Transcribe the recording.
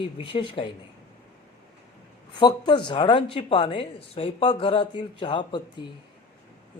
विशेष काही नाही. फक्त झाडांची पाने, स्वयंपाकघरातील चहापत्ती.